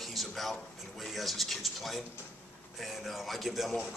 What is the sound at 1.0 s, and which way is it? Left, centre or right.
A man's voice, centre.